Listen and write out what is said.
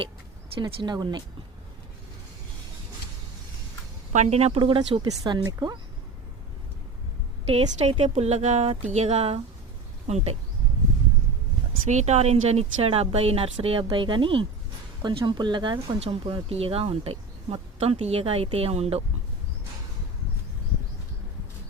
చిన్న చిన్నగా ఉన్నాయి. పండినప్పుడు కూడా చూపిస్తాను మీకు. టేస్ట్ అయితే పుల్లగా తీయగా ఉంటాయి. స్వీట్ ఆరెంజ్ అని ఇచ్చాడు అబ్బాయి, నర్సరీ అబ్బాయి, కానీ కొంచెం పుల్లగా కొంచెం తీయగా ఉంటాయి. మొత్తం తీయగా అయితే ఏం ఉండవు.